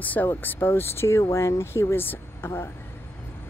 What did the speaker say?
Also exposed to when he was